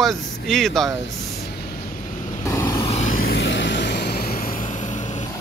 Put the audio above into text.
Idas.